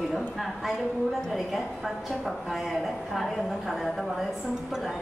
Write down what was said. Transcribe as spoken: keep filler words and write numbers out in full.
അതിന്റെ കൂടെ കഴിക്കാൻ പച്ച പപ്പായയുടെ കറിയൊന്നും കളയാത്ത വളരെ സിമ്പിളായിട്ട്.